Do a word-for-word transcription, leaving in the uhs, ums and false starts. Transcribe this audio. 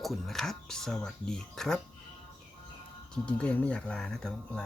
คุณนะครับ สวัสดีครับ จริงๆก็ยังไม่อยากลานะ แต่ว่าลา